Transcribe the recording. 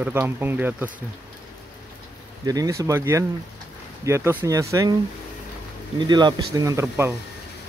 Tertampung di atasnya. Jadi ini sebagian di atasnya seng ini dilapis dengan terpal.